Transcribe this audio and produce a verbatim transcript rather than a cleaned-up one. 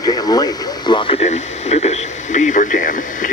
Dam Lake, Locketon, Vippis, Beaver Dam.